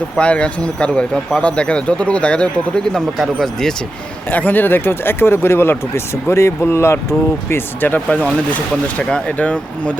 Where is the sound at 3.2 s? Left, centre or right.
Centre.